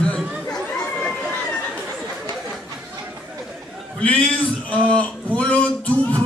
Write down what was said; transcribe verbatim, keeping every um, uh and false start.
Please uh, follow two.